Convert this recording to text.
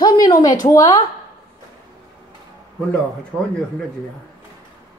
현민 오메 좋아? 몰라, 좋은지 흘러지야.